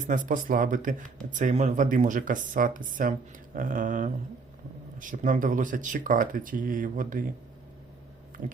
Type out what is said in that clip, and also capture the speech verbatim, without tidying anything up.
Нас послабити, цієї води може касатися, щоб нам довелося чекати тієї води.